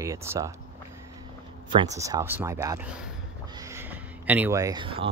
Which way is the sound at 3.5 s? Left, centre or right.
Centre.